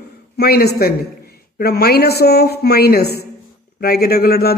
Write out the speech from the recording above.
Minus തന്നെ. ഇവിടെ minus of minus ബ്രാക്കറ്റൊക്കെ എടുത്താൽ.